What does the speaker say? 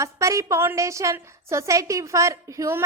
Aspari foundation society for human.